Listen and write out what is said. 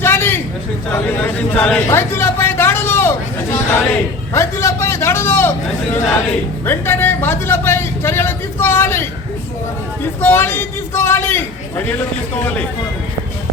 వైద్యులపై దాడులు, వైద్యులపై దాడులు. వెంటనే బాధ్యులపై చర్యలు తీసుకోవాలి, తీసుకోవాలి, తీసుకోవాలి. చర్యలు తీసుకోవాలి.